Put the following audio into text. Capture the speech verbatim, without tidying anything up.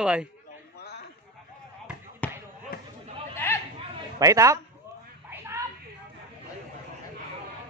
Rồi. Bảy tám.